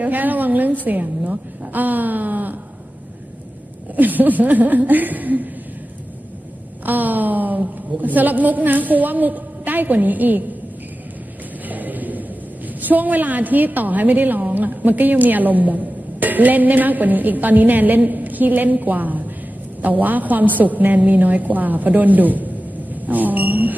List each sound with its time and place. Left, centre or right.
0.0 s a woman's voice: right
3.9 s a woman's voice: right
6.8 s a woman's voice: right
11.6 s a sound: right
12.6 s a woman's voice: right